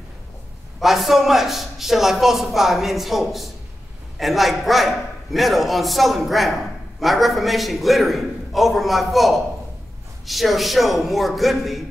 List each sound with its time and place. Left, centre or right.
0.7 s a man's voice: centre